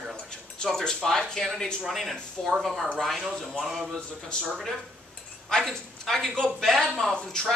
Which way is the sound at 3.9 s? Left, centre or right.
Centre.